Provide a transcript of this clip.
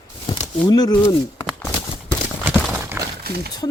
오늘은 지금